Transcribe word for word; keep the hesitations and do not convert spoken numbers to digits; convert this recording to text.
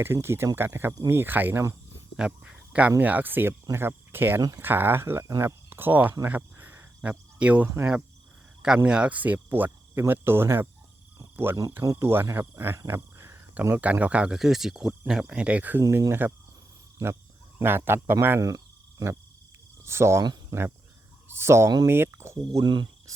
ถึงขีดจำกัดนะครับ มีไข่น้ำนะครับกล้ามเนื้ออักเสบนะครับ แขนขานะครับข้อนะครับ นะครับเอวนะครับ กล้ามเนื้ออักเสบปวดไปหมดตัวนะครับ ปวดทั้งตัวนะครับอ่ะนะครับกำหนดการคร่าวๆก็คือสิขุดนะครับ ให้ได้ครึ่งหนึงนะครับ นะครับหน้าตัดประมาณนะครับ สองนะครับ สองเมตรคูณ